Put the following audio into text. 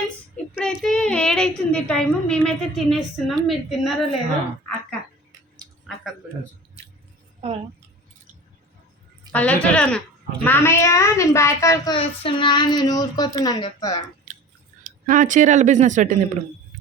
ఇప్పుడైతే 7 అవుతుంది టైము. మేమైతే తినేస్తున్నాం. మీరు తిన్నారో లేదో. అక్క అక్క కూడా పల్లెటూరు మామయ్య, నేను బ్యాక్ వస్తున్నా, నేను ఊరుకోతున్నాను చెప్తా. చీరల బిజినెస్ పెట్టింది ఇప్పుడు.